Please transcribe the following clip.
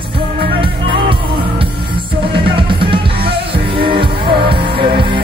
Gonna be on. So you gotta feel for me.